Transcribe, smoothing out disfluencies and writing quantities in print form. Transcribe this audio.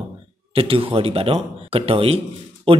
တတုၤဃီၤဒံးဘၣ်ဒီး ကတီၢ်အံၤ အိၣ်